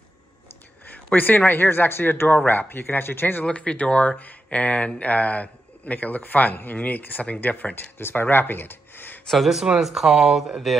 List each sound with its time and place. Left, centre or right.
0.8 s speech: left
3.4 s speech: left
9.3 s speech: centre